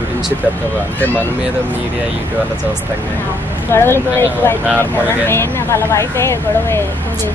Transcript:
గురించి పెద్ద అంటే మన మీద మీడియా వీటి వల్ల చూస్తాం కానీ గొడవలు కూడా ఎక్కువ. నార్మల్గా. మెయిన్ వాళ్ళ వైఫే గొడవ ఎక్కువ.